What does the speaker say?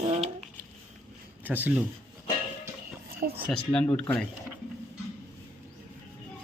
સસલું. સસલાને દોટ કઢાય.